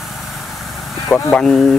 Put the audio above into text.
គាត់បាញ់។